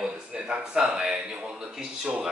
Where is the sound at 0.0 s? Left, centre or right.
Right.